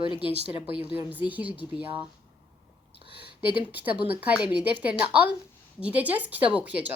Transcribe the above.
Böyle gençlere bayılıyorum. Zehir gibi ya. Dedim kitabını, kalemini, defterini al. Gideceğiz, kitap okuyacağız.